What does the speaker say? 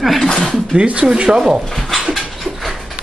These two in trouble.